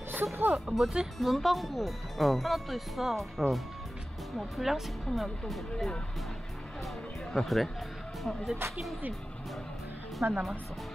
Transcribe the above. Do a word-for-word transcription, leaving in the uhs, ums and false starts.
슈퍼 뭐지? 문방구 어. 하나 또 있어. 어. 뭐 불량식품 여기 또 먹고. 아, 그래? 어, 이제 튀김집만 남았어.